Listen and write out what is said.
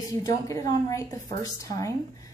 If you don't get it on right the first time,